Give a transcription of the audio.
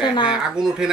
না, আগুন ওঠে না।